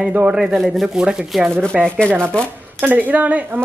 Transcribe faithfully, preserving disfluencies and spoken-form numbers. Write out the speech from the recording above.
ഇത് ഓർഡർ ചെയ്തല്ല, ഇതിന്റെ കൂടെ കിട്ടിയാണ്. ഇതൊരു പാക്കേജാണ്. അപ്പോൾ കണ്ടില്ലേ, ഇതാണ്.